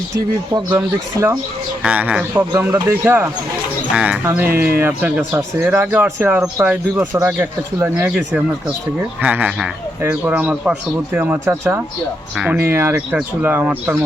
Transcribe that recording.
টিভির প্রোগ্রাম দেখছিলাম। হ্যাঁ হ্যাঁ। ওই প্রোগ্রামটা দেখা আমি আপনার কাছে আসছি। এর আগে আসছি, আর প্রায় 2 বছর আগে একটা চুলা নিয়ে গেছি আপনার কাছ থেকে। হ্যাঁ হ্যাঁ হ্যাঁ। এরপর আমার পার্শ্ববর্তী আমার চাচা, উনি আরেকটা চুলা আমারটার।